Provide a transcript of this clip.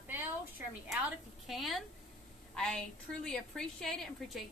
Bell. Share me out if you can. I truly appreciate it and appreciate